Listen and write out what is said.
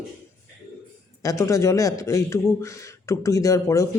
এতটা জলে এইটুকু টুকটুকি দেওয়ার পরেও।